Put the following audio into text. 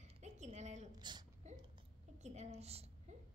ได้กลิ่นอะไรลูก ได้กลิ่นอะไร